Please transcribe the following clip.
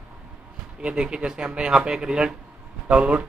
ये देखिए, जैसे हमने यहाँ पे एक रिजल्ट डाउनलोड।